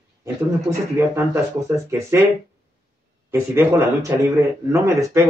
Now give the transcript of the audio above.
Entonces me puse a estudiar tantas cosas que sé que si dejo la lucha libre no me despego.